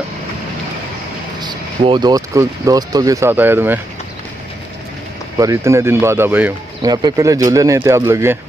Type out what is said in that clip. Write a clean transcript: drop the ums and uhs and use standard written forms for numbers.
वो दोस्तों के साथ आया था मैं, पर इतने दिन बाद आ गई हूँ। यहाँ पे पहले झूले नहीं थे, अब लगे।